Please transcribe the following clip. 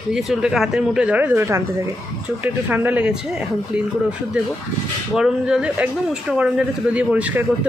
নিজের চুলটাকে হাতের মুঠোয় ধরে ধরে টানতে থাকে। চোখটা একটু ঠান্ডা লেগেছে, এখন ক্লিন করে ওষুধ দেবো। গরম জলে, একদম উষ্ণ গরম জলে তুলে দিয়ে পরিষ্কার করতে।